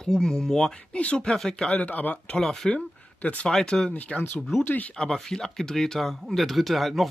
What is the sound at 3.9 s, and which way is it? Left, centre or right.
Speech, left.